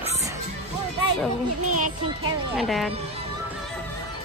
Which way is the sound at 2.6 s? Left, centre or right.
Centre.